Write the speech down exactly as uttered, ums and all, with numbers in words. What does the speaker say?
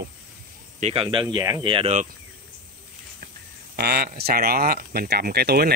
Chỉ cần đơn giản vậy là được. Đó, sau đó mình cầm cái túi này.